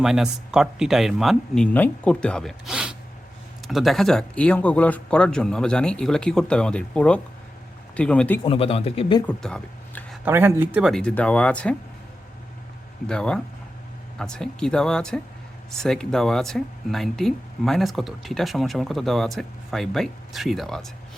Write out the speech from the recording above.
Minus কট theta এর মান নির্ণয় করতে হবে। তো দেখা যাক, এই অঙ্কগুলো করার জন্য আমরা জানি এগুলো কী করতে হবে, আমাদের পূরক ত্রিকোণমিতিক অনুপাত আমাদেরকে বের করতে হবে। তো আমরা এখানে লিখতে পারি যে দেওয়া আছে কি দেওয়া আছে? সেক দেওয়া আছে 19 মাইনাস কত? থিটা সমান সমান কত দেওয়া আছে? 5/3 দেওয়া আছে।